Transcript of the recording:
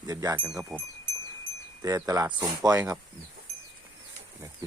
ญาติๆกันครับผม แต่ตลาดสมป้อยครับ นี่พี่